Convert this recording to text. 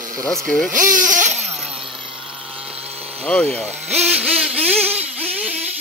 So that's good. Oh yeah.